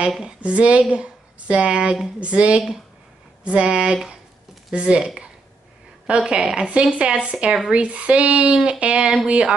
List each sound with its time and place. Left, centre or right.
0.4 s speech: right